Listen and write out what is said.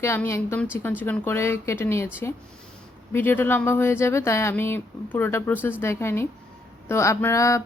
আমি একদম চিকন চিকন করে কেটে নিয়েছি। ভিডিওটা লম্বা হয়ে যাবে তাই আমি পুরোটা প্রসেস দেখাইনি। তো আপনারা